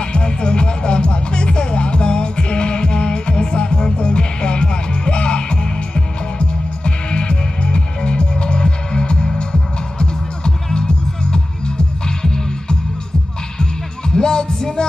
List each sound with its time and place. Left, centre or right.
0.0 s music: left
14.1 s music: left